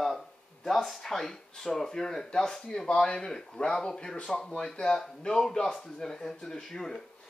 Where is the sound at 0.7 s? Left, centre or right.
Centre.